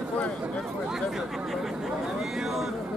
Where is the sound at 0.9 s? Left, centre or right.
Centre.